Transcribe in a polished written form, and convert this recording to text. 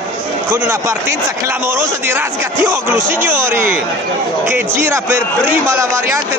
Con una partenza clamorosa di Razgatlioglu, signori, che gira per prima la variante.